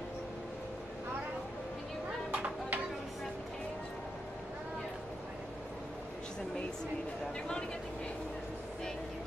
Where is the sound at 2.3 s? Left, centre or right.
Right.